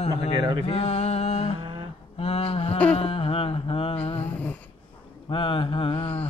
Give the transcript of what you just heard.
Nog een keer, Olivier.